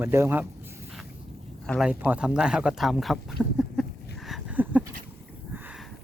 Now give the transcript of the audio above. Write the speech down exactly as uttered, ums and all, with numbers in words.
มือนเดิมครับ อะไรพอทำได้เราก็ทำครับ